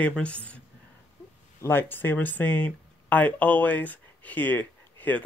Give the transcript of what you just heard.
Lightsaber scene, I always hear